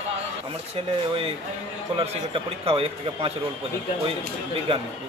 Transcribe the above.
আমার ছেলে ওই স্কলারশিপ একটা পরীক্ষা হয় 1 থেকে 5 রোল পর্যন্ত, ওই বিজ্ঞান।